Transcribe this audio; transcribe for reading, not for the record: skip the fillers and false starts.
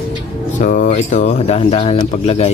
So ito, dahan-dahan lang paglagay.